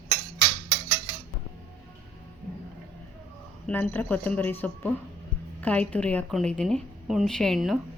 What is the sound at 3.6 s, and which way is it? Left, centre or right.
A woman's voice, centre.